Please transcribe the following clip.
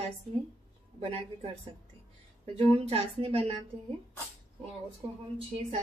चाशनी बना के कर सकते हैं। तो जो हम चाशनी बनाते हैं उसको हम 6-7।